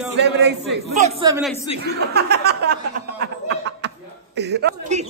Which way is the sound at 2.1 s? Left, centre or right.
Right.